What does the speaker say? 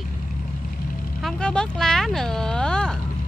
Không có bớt lá nữa.